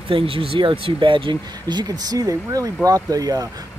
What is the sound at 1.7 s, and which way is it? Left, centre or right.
Speech, right.